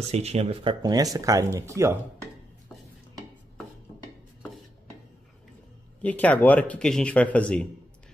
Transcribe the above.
Receitinha vai ficar com essa carinha aqui, ó. E aqui agora, o que que a gente vai fazer?